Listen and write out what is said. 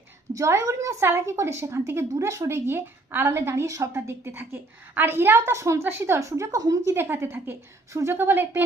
জয় উর্মিও চালাকি করে সেখান থেকে দূরে সরে গিয়ে আড়ালে দাঁড়িয়ে সবটা দেখতে থাকে। আর ইরাও তার সন্ত্রাসী দল সূর্যকে হুমকি দেখাতে থাকে। সূর্যকে বলে,